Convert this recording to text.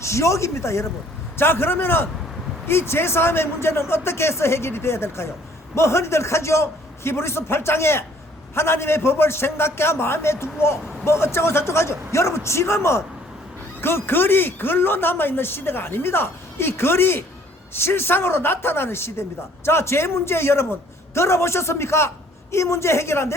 지옥입니다, 여러분. 자, 그러면은 이 죄사함의 문제는 어떻게 해서 해결이 돼야 될까요? 뭐 흔히들 하죠. 히브리서 8장에 하나님의 법을 생각해 마음에 두고 뭐 어쩌고 저쩌고 하죠. 여러분, 지금은 그 글이 글로 남아있는 시대가 아닙니다. 이 글이 실상으로 나타나는 시대입니다. 자, 제 문제 여러분 들어보셨습니까? 이 문제 해결 안